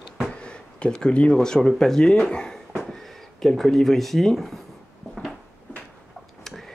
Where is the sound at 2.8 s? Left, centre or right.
Centre.